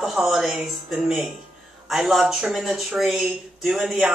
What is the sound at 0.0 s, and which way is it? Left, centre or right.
A woman's voice, centre.